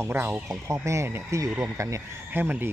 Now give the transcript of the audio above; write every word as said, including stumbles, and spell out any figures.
ของเราของพ่อแม่เนี่ยที่อยู่รวมกันเนี่ยให้มันดี